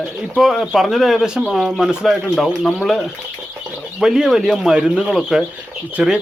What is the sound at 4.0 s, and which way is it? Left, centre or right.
Speech, centre.